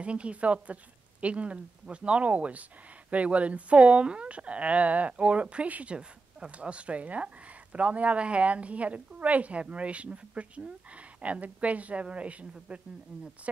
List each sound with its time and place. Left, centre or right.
0.0 s speech: centre